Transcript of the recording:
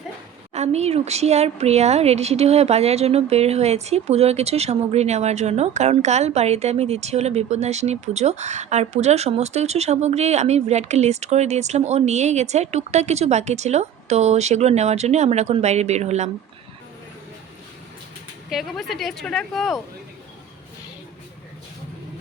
আমি, রুকসি আর প্রিয়া রেডি সেডি হয়ে বাজারের জন্য বের হয়েছি পুজোর কিছু সামগ্রী নেওয়ার জন্য, কারণ কাল বাড়িতে আমি দিচ্ছি হলো বিপদনাশিনী পুজো। আর পূজার সমস্ত কিছু সামগ্রী আমি বিরাটকে লিস্ট করে দিয়েছিলাম, ও নিয়ে গেছে, টুকটাক কিছু বাকি ছিল, তো সেগুলো নেওয়ার জন্য আমরা এখন বাইরে বের হলাম। কিরকম হয়েছে টেস্ট করে দেখো।